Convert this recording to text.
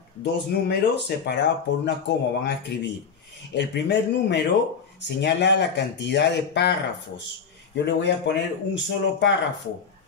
Dos números separados por una coma van a escribir. El primer número señala la cantidad de párrafos. Yo le voy a poner un solo párrafo.